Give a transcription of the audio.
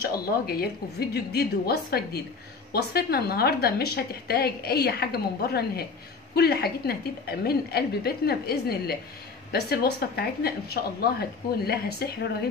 شاء الله جاية لكم فيديو جديد ووصفه جديدة. وصفتنا النهارده مش هتحتاج اي حاجة من بره نهائي، كل حاجتنا هتبقى من قلب بيتنا بإذن الله. بس الوصفة بتاعتنا ان شاء الله هتكون لها سحر رهيب.